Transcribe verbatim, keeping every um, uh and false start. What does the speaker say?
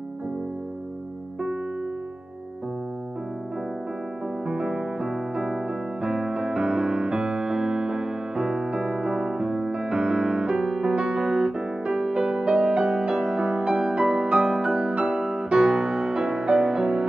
(no speech)